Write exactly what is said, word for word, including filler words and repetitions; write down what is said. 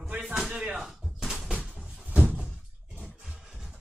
残りさんじゅうびょう。